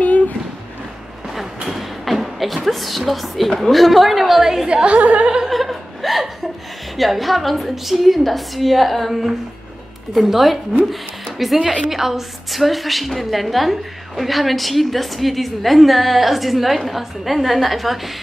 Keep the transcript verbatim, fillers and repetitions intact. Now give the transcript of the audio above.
Ja, ein echtes Schloss eben. Morning, Malaysia! Ja, wir haben uns entschieden, dass wir ähm, den Leuten, wir sind ja irgendwie aus zwölf verschiedenen Ländern und wir haben entschieden, dass wir diesen Ländern, also diesen Leuten aus den Ländern einfach.